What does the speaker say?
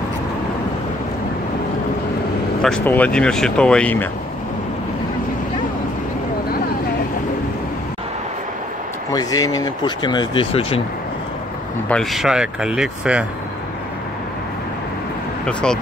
Так что Владимир Щитово имя. Музей имени Пушкина. Здесь очень большая коллекция. Я сказал,